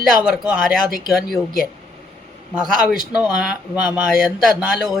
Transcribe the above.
എല്ലാവർക്കും ആരാധിക്കാൻ യോഗ്യൻ. മഹാവിഷ്ണു എന്തെന്നാലും.